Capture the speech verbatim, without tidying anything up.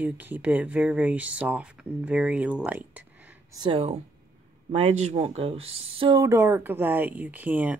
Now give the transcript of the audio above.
To keep it very, very soft and very light. So my edges won't go so dark that you can't